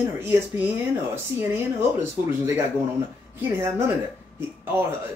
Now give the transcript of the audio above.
Or ESPN or CNN or all this foolishness they got going on now. He didn't have none of that.